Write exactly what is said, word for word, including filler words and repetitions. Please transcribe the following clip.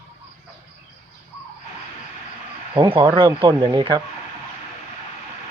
ผมขอเริ่มต้นอย่างนี้ครับ